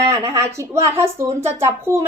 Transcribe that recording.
นะคะ คิดว่าถ้าศูนย์จะจับคู่